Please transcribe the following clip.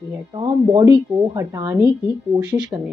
है। Tom body को हटाने की कोशिश करने।